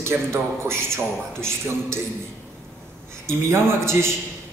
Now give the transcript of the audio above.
Do kościoła, do świątyni. I mijała gdzieś.